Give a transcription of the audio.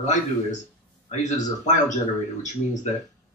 What I do is I use it as a file generator, which means that